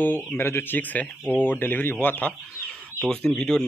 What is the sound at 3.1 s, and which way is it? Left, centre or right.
Speech, centre.